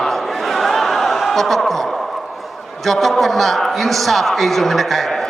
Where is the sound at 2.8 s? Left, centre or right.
Centre.